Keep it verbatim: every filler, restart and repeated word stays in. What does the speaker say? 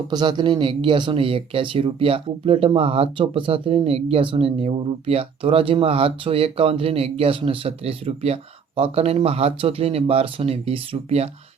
પચાસથી લઈને અગિયારસો ને એક્યાસી રૂપિયા, ઉપલેટામાં સાતસો પચાસથી લઈને અગિયારસો ને નેવું રૂપિયા, ધોરાજીમાં સાતસો એકાવનથી લઈને અગિયારસો ને છત્રીસ રૂપિયા, વાંકાનેરમાં સાતસોથી લઈને બારસો ને વીસ રૂપિયા.